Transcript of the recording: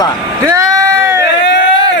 ঠিক।